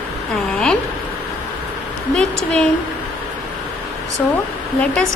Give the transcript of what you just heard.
and between. So let us